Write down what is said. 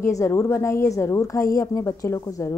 ये ज़रूर बनाइए, ज़रूर खाइए, अपने बच्चे लोग को ज़रूर।